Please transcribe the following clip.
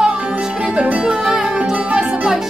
Escrita no vento, essa paixão.